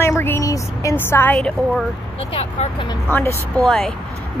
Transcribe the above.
Lamborghinis inside or Look out, car coming. On display.